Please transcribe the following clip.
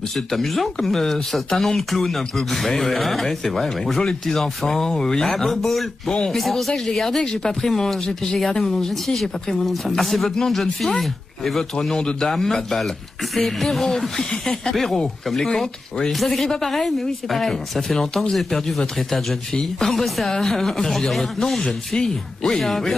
Mais c'est amusant comme c'est un nom de clown un peu. Bouboule, hein. Oui, c'est vrai, oui. Bonjour les petits enfants, oui. Ah, Bouboule. Bon. Mais c'est pour ça que je l'ai gardé, que j'ai pas pris mon, j'ai gardé mon nom de jeune fille, j'ai pas pris mon nom de femme. Ah, c'est votre nom de jeune fille. Et votre nom de dame? Pas de balle. C'est Perrault. Perrault. Comme les contes. Oui. Ça s'écrit pas pareil, mais oui, c'est pareil. Ça fait longtemps que vous avez perdu votre état de jeune fille? Oh, bah ça. Enfin, je veux dire votre nom de jeune fille. Oui.